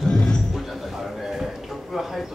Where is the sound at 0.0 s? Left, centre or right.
Centre.